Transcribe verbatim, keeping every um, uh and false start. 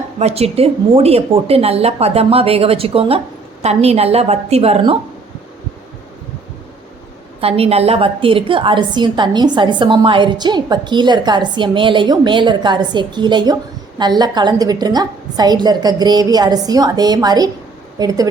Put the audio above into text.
வச்சுட்டு மூடியை போட்டு நல்லா பதமாக வேக வச்சுக்கோங்க. தண்ணி நல்லா வற்றி வரணும். தண்ணி நல்லா வற்றி இருக்குது. அரிசியும் தண்ணியும் சரிசமமாக ஆயிடுச்சு. இப்போ கீழே இருக்க அரிசியை மேலேயும் மேலே இருக்க அரிசியை கீழேயும் நல்லா கலந்து விட்டுருங்க. சைடில் இருக்க கிரேவி அரிசியும் அதே மாதிரி எடுத்து.